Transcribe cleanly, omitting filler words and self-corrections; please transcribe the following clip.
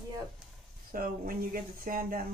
Yep. So when you get the sand done.